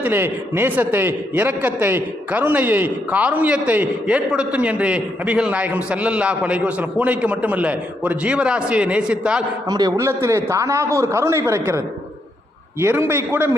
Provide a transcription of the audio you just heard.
நேசத்தை, இரக்கத்தை, கருணையை, காருண்யத்தை ஏற்படுத்தும் என்று நபிகள் நாயகம் ஸல்லல்லாஹு அலைஹி வஸல்லம். பூனைக்கு மட்டுமல்ல, ஒரு ஜீவராசியை நேசித்தால் நம்முடைய உள்ளத்திலே தானாக ஒரு கருணை பிறக்கிறது. எறும்பை கூட.